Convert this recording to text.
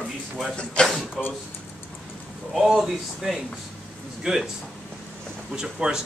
East to west, from coast to coast. So all of these things, these goods, which of course